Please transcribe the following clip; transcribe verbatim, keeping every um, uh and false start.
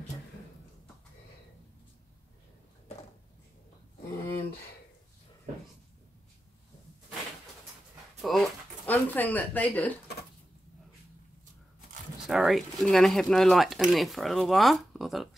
And well, one thing that they did, sorry, we're going to have no light in there for a little while, or the